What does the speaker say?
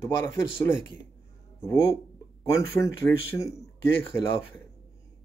दोबारा फिर सुलह की। वो कॉन्फ्रंटेशन के ख़िलाफ़ है।